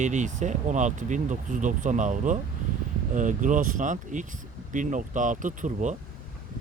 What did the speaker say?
Değeri ise 16.990 avro. Crossland X 1.6 turbo.